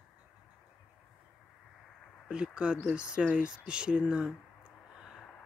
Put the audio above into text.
Пликада вся испещрена.